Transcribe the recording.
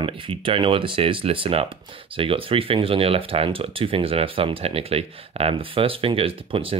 If you don't know what this is, listen up. So you've got three fingers on your left hand, two fingers and a thumb technically. The first finger is the points.